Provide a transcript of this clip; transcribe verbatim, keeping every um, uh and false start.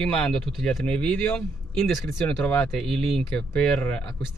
Rimando a tutti gli altri miei video, in descrizione trovate i link per acquistare.